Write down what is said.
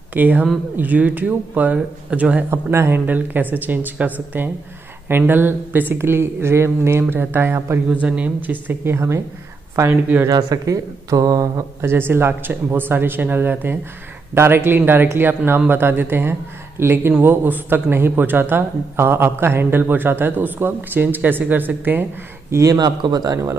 कि हम YouTube पर जो है अपना हैंडल कैसे चेंज कर सकते हैं। Handle basically name रहता है यहाँ पर, यूज़र नेम, जिससे कि हमें फाइंड किया जा सके। तो जैसे लाख बहुत सारे चैनल रहते हैं, डायरेक्टली इनडायरेक्टली आप नाम बता देते हैं, लेकिन वो उस तक नहीं पहुँचाता, आपका हैंडल पहुँचाता है। तो उसको आप चेंज कैसे कर सकते हैं ये मैं आपको बताने वाला हूँ।